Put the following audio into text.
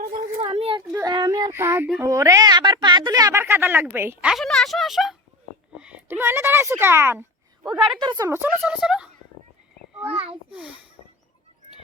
আমি আর পা ওরে আবার পা তুলে আবার কাদা লাগবে। আসো না, আসো আসো। তুমি অন্য দাঁড়াইছো কেন? ও গাড়ি তোরে চলো চলো চলো চলো।